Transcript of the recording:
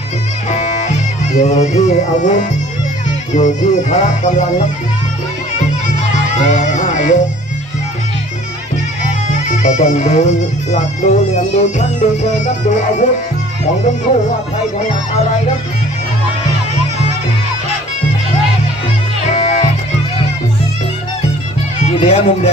อยู่ที่อาวุธ อยู่ที่พละกำลังครับ มวย5 ยก ก็ต้องดูหลักดูเหลี่ยมดูชั้นดูเชิงครับดูอาวุธของทั้งคู่ว่าใครถนัดอะไรครับ พี่เลี้ยงมุมแดง